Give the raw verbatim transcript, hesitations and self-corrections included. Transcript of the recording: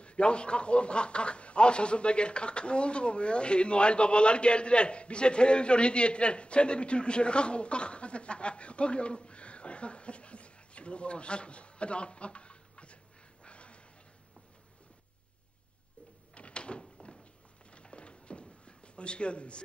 Yavuz kalk oğlum, kalk kalk. Al sazını da gel, kalk. Ne oldu baba ya? Ee, Noel babalar geldiler. Bize televizyon hediye ettiler. Sen de bir türkü söyle, kalk oğlum kalk. Hadi, kalk yavrum. Kalk, hadi, hadi. Hadi, hadi al, al. Hadi. Hoş geldiniz.